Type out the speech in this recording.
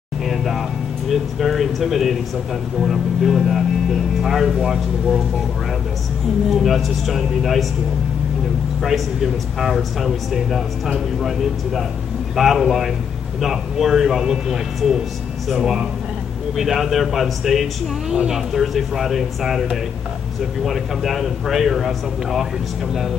And it's very intimidating sometimes going up and doing that. But I'm tired of watching the world fall around us. Amen. And not just trying to be nice to them. You know, Christ has given us power. It's time we stand out. It's time we run into that battle line and not worry about looking like fools. So we'll be down there by the stage on Thursday, Friday, and Saturday. So if you want to come down and pray or have something to offer, just come down.